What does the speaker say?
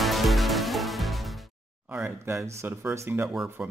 Alright guys, so the first thing that worked for